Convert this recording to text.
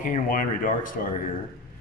Cain Winery Dark Star here.